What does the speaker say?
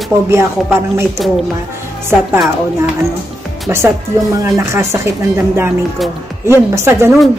Phobia ako, parang may trauma sa tao na ano. Basta yung mga nakasakit ng damdamin ko. Yun, basta ganun.